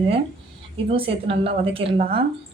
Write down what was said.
இதுவும் சேர்த்து நல்லா வதக்கிடலாம்.